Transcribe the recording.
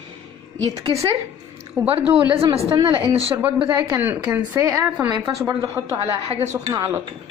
يتكسر. وبرده لازم استنى لأن الشربات بتاعي كان ساقع، فما ينفعش برده احطه على حاجة سخنة على طول.